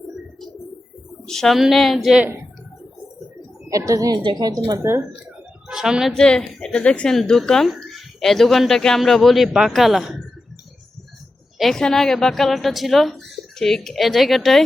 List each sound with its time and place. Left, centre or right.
1.3 s a woman's voice: centre
3.7 s a woman's voice: right
4.2 s a woman's voice: right
4.8 s speech: right
5.6 s a woman's voice: centre
6.1 s a woman's voice: centre
11.5 s a woman's voice: centre